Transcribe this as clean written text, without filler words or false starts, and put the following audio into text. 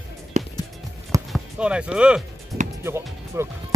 そう、ナイス。横ブロック。